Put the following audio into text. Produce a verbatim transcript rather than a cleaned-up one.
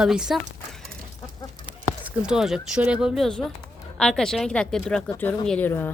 Yapabilsem sıkıntı olacak. Şöyle yapabiliyoruz mu? Arkadaşlar, iki dakika duraklatıyorum, geliyorum hemen.